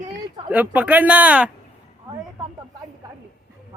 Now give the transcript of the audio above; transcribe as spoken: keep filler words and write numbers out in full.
अ, पकड ना. अरे, थांब थांब, काढली काढली.